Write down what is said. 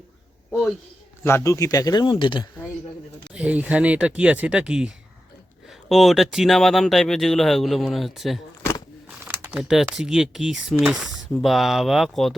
ওই লাড্ডু কি প্যাকেটের মধ্যে এটা? এইখানে এটা কি আছে? এটা কি? ও, ওটা চীনা বাদাম টাইপের যেগুলো হয় ওগুলো মনে হচ্ছে। এটা হচ্ছে গিয়ে কিশমিশ। বাবা কত।